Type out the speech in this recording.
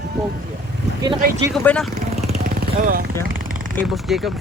Pogi. Kina kay Jacob ba na? Oo. Kay Boss Jacob.